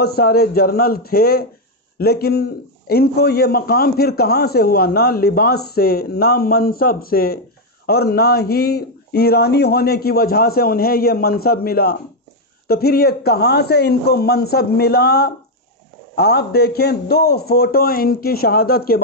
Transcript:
सारे जर्नल थे, लेकिन इनको ये मकाम फिर कहाँ से हुआ? ना लिबास से, ना मनसब से, और ना ही ईरानी होने की वजह से उन्हें ये मनसब मिला। तो फिर ये कहाँ से इनको मनसब मिला? आप देखें, दो फोटो इनकी शहादत के।